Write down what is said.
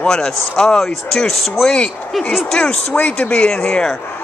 Oh, he's too sweet. He's too sweet to be in here.